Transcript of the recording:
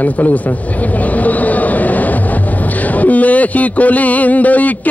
¿Cuál le gusta? México lindo y que.